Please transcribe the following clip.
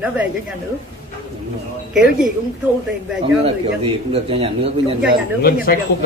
Nó về cho nhà nước. Kiểu gì cũng thu tiền về cho người dân. Kiểu gì cũng được cho nhà nước với nhân dân. Ngân sách quốc.